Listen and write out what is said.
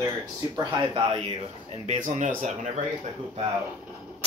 They're super high value, and Basil knows that whenever I get the hoop out,